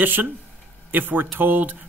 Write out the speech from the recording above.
If we're told